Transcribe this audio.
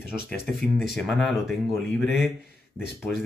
Dices, hostia, este fin de semana lo tengo libre después.